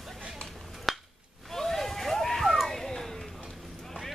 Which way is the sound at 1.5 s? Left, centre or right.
Centre.